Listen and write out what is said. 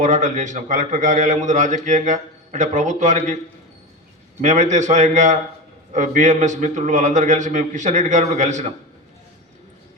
పోరాటాలు చేసినాం. కలెక్టర్ కార్యాలయం ముందు రాజకీయంగా అంటే ప్రభుత్వానికి మేమైతే స్వయంగా బిఎంఎస్ మిత్రులు వాళ్ళందరూ కలిసి మేము కిషన్ రెడ్డి గారు కూడా కలిసినాం.